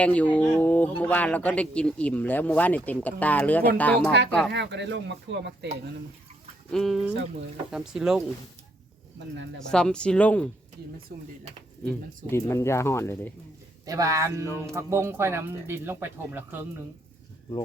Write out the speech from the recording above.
งอยู่ เมื่อวานเราก็ได้กินอิ่มแล้ว เมื่อวานนี่เต็มกระตา เหลือกระตาหมอกก็ ห้าวก็ได้ลงมักถั่วมักแตงนั่นนะ เศร้าเมย ซ้ำสิลง มันนั้นแหละ ซ้ำสิลง ดินมันซุ่มดินแล้ว ดินมันยาฮ้อนเลยเด้ แต่ว่าอันผักบงค่อยนำดินลงไปถมละครึ่งหนึ่ง ล